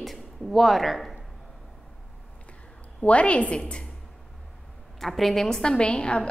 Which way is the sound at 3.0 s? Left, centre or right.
Left.